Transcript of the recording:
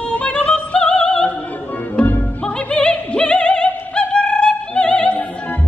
My noble star, by being gay and reckless.